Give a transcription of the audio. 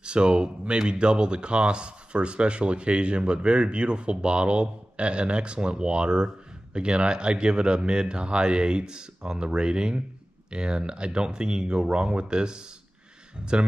So maybe double the cost for a special occasion, but very beautiful bottle, an excellent water. Again, I give it a mid to high eights on the rating, and I don't think you can go wrong with this. It's an